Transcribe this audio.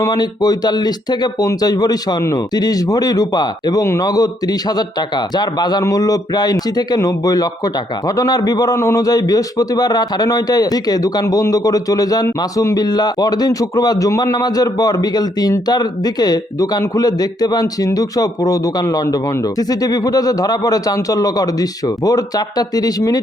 আনুমানিক 45 থেকে 50 ভরি স্বর্ণ, 30 ভরি রূপা এবং নগদ 30,000 টাকা, যার বাজার মূল্য প্রায় 80 থেকে 90 লক্ষ টাকা। ঘটনার বিবরণ অনুযায়ী বৃহস্পতিবার রাত 9:30টার দিকে দোকান বন্ধ করে চলে যান মাসুম বিল্লাহ। পরদিন শুক্রবার জুম্মার নামাজের পর বিকেল 3টার দিকে দোকান খুলে দেখতে পান সিন্দুক সহ পুরো দোকান লণ্ডভণ্ড। সিসিটিভি ফুটেজে ধরা পড়ে চাঞ্চল্যকর দৃশ্য। ভোর 4টা 30 মিনিট।